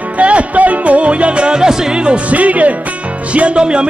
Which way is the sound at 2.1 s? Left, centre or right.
Right.